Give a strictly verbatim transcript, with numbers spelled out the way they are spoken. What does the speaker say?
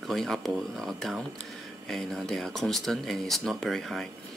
going up or, or down, and uh, they are constant and it's not very high.